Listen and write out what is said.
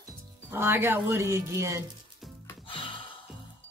Oh, I got Woody again.